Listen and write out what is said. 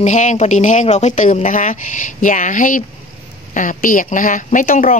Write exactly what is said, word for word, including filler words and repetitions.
แห้งพอดินแห้งเราค่อยเติมนะคะอย่าให้ เปียกนะคะไม่ต้องรอง